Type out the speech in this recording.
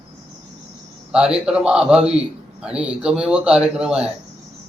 कार्यक्रमाअभावी आणि एकमेव कार्यक्रम आहे.